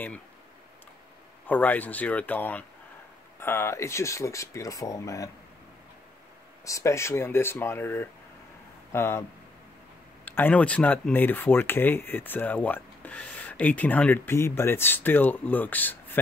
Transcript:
Horizon Zero Dawn. It just looks beautiful, man. Especially on this monitor. I know it's not native 4K, it's what, 1800p, but it still looks